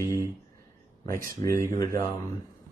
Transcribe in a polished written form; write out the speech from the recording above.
Makes really good.